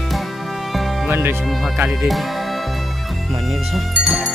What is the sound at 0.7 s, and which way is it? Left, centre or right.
Music, centre.